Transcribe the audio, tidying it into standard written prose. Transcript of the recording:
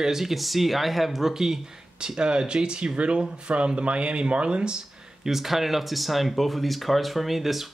As you can see, I have rookie JT Riddle from the Miami Marlins. He was kind enough to sign both of these cards for me. This